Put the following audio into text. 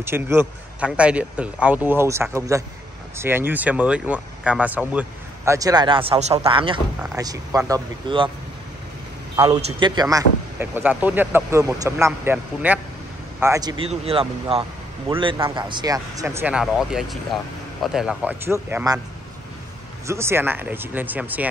Trên gương, thắng tay điện tử, auto hold, sạc không dây. Xe như xe mới đúng không ạ? K360. Chiếc này là 668 nhá. Anh chị quan tâm thì cứ alo trực tiếp cho em để có giá tốt nhất, động cơ 1.5, đèn full nét. Anh chị ví dụ như là mình muốn lên tham khảo xe, xem xe nào đó thì anh chị có thể là gọi trước để em ăn giữ xe lại để chị lên xem xe.